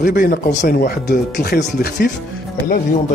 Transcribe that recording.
غير بين قوسين واحد التلخيص اللي خفيف على الهيونداي.